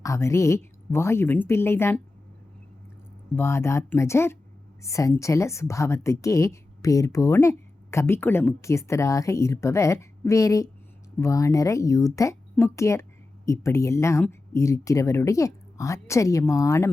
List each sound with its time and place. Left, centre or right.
0.0 s a woman's voice: centre
3.3 s a woman's voice: centre